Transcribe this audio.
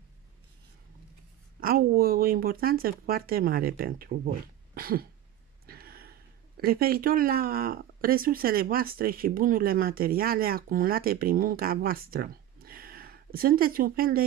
Au o importanță foarte mare pentru voi. Referitor la resursele voastre și bunurile materiale acumulate prin munca voastră, sunteți un fel de